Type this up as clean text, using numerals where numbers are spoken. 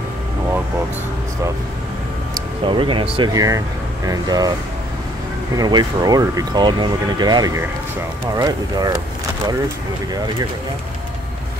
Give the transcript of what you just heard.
Logbooks and stuff. So we're gonna sit here and we're gonna wait for our order to be called, and then we're gonna get out of here. So, all right, we got our butters. We're gonna get out of here right now.